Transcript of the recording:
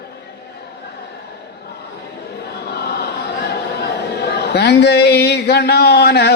கங்கை கண்ணான.